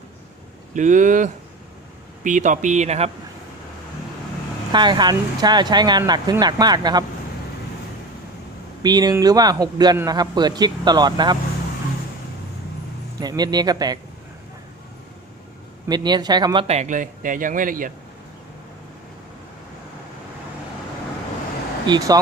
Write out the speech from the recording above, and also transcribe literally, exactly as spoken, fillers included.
หรือ ปีต่อปีนะครับ ถ้าทานใช้ใช้งานหนักถึงหนักมากนะครับ ปีหนึ่งหรือว่าหกเดือนนะครับ เปิดคลิกตลอดนะครับ เนี่ยเม็ดนี้ก็แตก เม็ดนี้ใช้คำว่าแตกเลย แต่ยังไม่ละเอียด อีกสอง